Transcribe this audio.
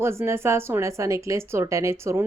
वजनाचा सोन्याचा नेकलेस चोरट्याने चोरून.